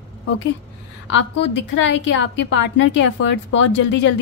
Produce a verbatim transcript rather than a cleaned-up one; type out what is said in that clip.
Okay, आपको दिख रहा है कि आपके पार्टनर के एफर्ट्स बहुत जल्दी जल्दी।